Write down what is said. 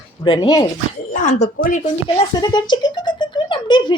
உடனே நல்லா அந்த கோழி குஞ்சுக்கெல்லாம் சிறகடிச்சு குக்கு குக்கு குக்குன்னு அப்படியே.